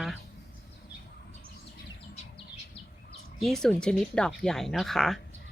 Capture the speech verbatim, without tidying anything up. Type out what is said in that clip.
ยี่สุนชนิดดอกใหญ่นะคะ